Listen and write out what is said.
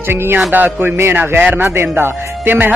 چنگیاں دا کوئی مہنا غیر نہ دیندا۔ تے میں۔